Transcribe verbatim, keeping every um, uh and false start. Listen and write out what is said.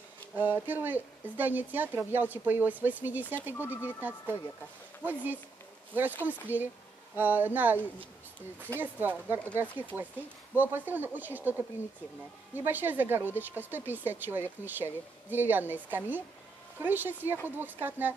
Первое здание театра в Ялте появилось в восьмидесятые годы девятнадцатого века. Вот здесь, в городском сквере, на средства городских властей было построено очень что-то примитивное. Небольшая загородочка, сто пятьдесят человек вмещали деревянные скамьи, крыша сверху двухскатная.